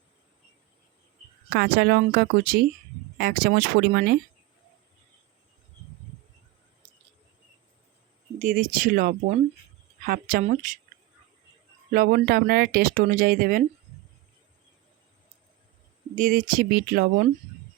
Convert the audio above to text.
কাঁচা লঙ্কা কুচি 1 চামচ পরিমাণে। দিয়ে দিচ্ছি লবণ হাফ চামচ। লবণটা আপনারা টেস্ট অনুযায়ী দেবেন। দিয়ে দিচ্ছি বিট লবণ।